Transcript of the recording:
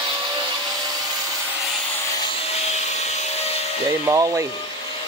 Det er maling.